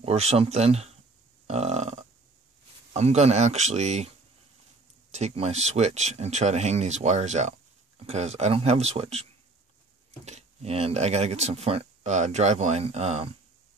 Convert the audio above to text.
Or something. I'm going to actually take my switch and try to hang these wires out because I don't have a switch. And I got to get some front driveline.